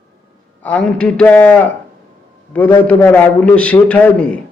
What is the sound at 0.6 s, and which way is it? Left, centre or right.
A man's voice, centre.